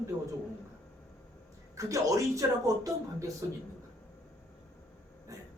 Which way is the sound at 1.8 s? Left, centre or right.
Right.